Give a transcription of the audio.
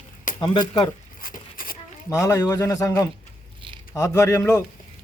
అంబేద్కర్ మాల యువజన సంఘం ఆధ్వర్యంలో.